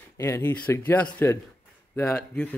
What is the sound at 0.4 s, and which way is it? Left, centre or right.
Speech, left.